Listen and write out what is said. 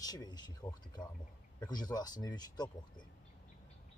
Ničivějších lochty, kámo. Jakože to je asi největší top lochty.